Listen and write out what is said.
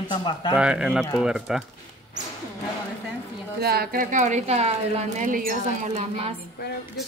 Está en la pubertad. La adolescencia. Creo que ahorita la Nelly y yo somos las más.